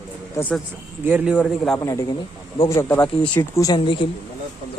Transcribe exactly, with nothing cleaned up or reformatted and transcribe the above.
तसंच gear liver देखील आपण या ठिकाणी बघू शकता. बाकी सीट कुशन देखील.